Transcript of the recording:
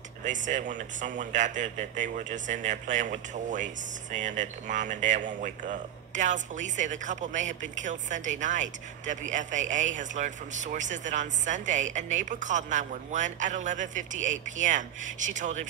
They said when someone got there that they were just in there playing with toys, saying that the mom and dad won't wake up. Dallas police say the couple may have been killed Sunday night. WFAA has learned from sources that on Sunday, a neighbor called 911 at 11:58 p.m. She told him